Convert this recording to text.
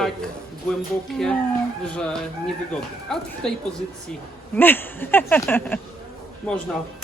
Tak głębokie, że niewygodne. A w tej pozycji można.